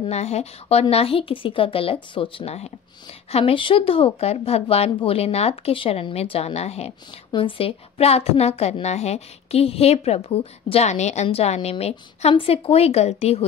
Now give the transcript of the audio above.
है और ना ही किसी का गलत सोचना है। हमें शुद्ध होकर भगवान भोलेनाथ के शरण में जाना है, उनसे प्रार्थना करना है कि हे प्रभु, जाने अनजाने में हमसे कोई गलती हुई।